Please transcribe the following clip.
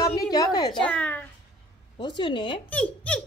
आपने क्या कहा था? What's your name?